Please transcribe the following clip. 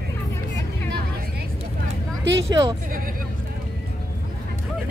Tissue.